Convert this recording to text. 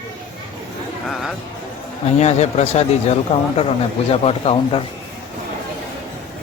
અહીંયા છે પ્રસાદી જલ કાઉન્ટર અને પૂજાપાઠ કાઉન્ટર.